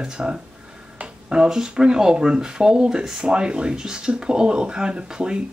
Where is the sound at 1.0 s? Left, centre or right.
Right.